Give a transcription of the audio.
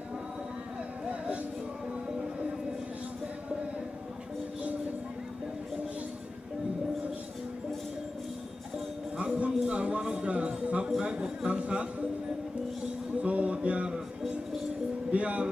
Khakhons are one of the sub-tribe of Tangsa. So they are.